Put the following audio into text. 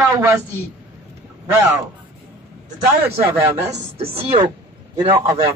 Was the director of Hermès, the CEO, of Hermès.